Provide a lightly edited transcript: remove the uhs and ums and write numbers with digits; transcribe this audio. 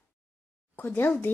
Kodėl?